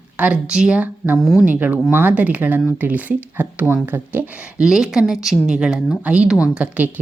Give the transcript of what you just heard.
ಅರ್ಜಿಯ ನಮೂನೆಗಳು, ಮಾದರಿಗಳನ್ನು ತಿಳಿಸಿ 10 ಅಂಕಕ್ಕೆ. ಲೇಖನ ಚಿಹ್ನೆಗಳನ್ನು 5 ಅಂಕಕ್ಕೆ.